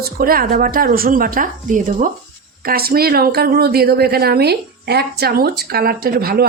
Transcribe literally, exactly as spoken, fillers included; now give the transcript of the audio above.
করে আদা বাটা, রসুন বাটা দিয়ে দেবো। কাশ্মীরি লঙ্কার গুঁড়ো দিয়ে দেবো এখানে আমি এক চামচ, কালারটা একটু ভালো।